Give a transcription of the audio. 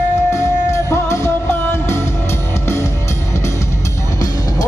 ভগবান।